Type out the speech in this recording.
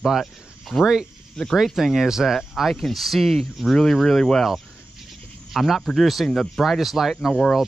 But the great thing is that I can see really, really well. I'm not producing the brightest light in the world,